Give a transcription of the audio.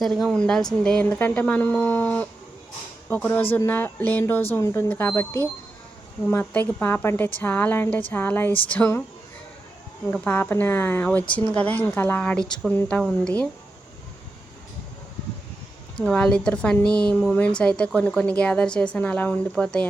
సరిగా ఉండాల్సిందే, ఎందుకంటే మనము ఒకరోజు ఉన్న లేని రోజు ఉంటుంది కాబట్టి. మా అత్తయ్యకి పాప అంటే చాలా అంటే చాలా ఇష్టం. ఇంకా పాపని వచ్చింది కదా, ఇంకా అలా ఆడించుకుంటూ ఉంది. వాళ్ళిద్దరు ఫన్నీ మూమెంట్స్ అయితే కొన్ని కొన్ని గ్యాదర్ చేసాను, అలా ఉండిపోతాయి.